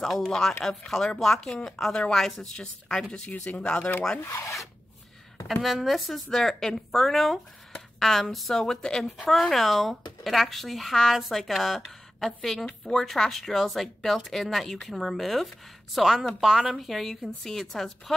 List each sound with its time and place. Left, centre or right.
0.0 s speech: centre
3.3 s speech: left
4.3 s filing: left
5.5 s speech: centre